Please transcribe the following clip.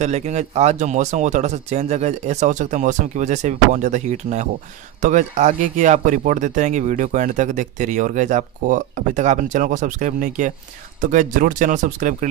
लेकिन गाइस आज जो मौसम वो थोड़ा सा चेंज है गाइस, ऐसा हो सकता है मौसम की वजह से भी फ़ोन ज़्यादा हीट ना हो। तो गाइस आगे की आपको रिपोर्ट देते रहेंगे, वीडियो को एंड तक देखते रहिए। और गाइस आपको अभी तक आपने चैनल को सब्सक्राइब नहीं किया तो गाइस जरूर चैनल सब्सक्राइब कर।